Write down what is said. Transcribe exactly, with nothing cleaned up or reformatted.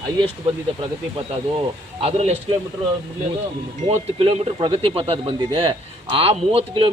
Highest ಬಂದಿದೆ ಪ್ರಗತಿ ಪಥ ಅದು. ಅದರಲ್ಲಿ ಎಷ್ಟು ಕಿಲೋಮೀಟ್ರ್? ಮೂವತ್ತು ಕಿಲೋಮೀಟ್ರ್ ಪ್ರಗತಿ ಪಥ ಅದು ಬಂದಿದೆ. ಆ ಮೂವತ್ತು ಕಿಲೋಮೀಟರ್.